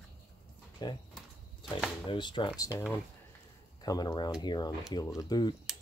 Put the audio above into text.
Okay, tightening those straps down, coming around here on the heel of the boot.